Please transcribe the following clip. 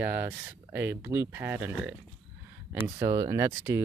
a blue pad under it, and that's to